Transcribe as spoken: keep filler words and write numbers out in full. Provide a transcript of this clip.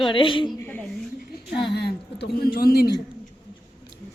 করে। হ্যাঁ হ্যাঁ, তখন নন্দিনী।